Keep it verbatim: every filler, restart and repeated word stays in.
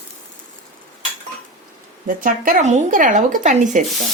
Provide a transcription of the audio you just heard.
இந்த சர்க்கரை முங்குற அளவுக்கு தண்ணி சேர்த்துக்கோங்க.